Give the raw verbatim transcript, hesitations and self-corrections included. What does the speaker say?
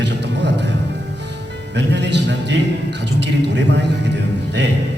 계셨던 것 같아요. 몇 년이 지난 뒤 가족끼리 노래방에 가게 되었는데.